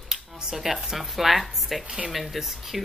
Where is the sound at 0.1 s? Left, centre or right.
Centre.